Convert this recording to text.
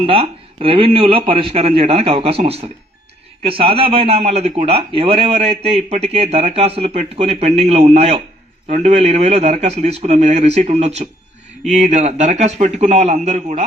రెవెన్యూలో పరిష్కారం చేయడానికి అవకాశం వస్తుంది. ఇక సాదా బైనామాలది కూడా ఎవరెవరైతే ఇప్పటికే దరఖాస్తులు పెట్టుకుని పెండింగ్లో ఉన్నాయో, 2020లో దరఖాస్తులు తీసుకున్న మీ దగ్గర రిసీట్ ఉండొచ్చు. ఈ దరఖాస్తు పెట్టుకున్న వాళ్ళందరూ కూడా.